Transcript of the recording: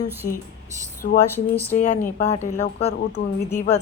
दिवशी सुवासिनी स्त्रियांनी पहाटे लवकर उठून विधिवत.